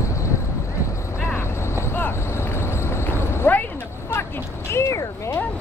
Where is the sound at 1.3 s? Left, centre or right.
Left.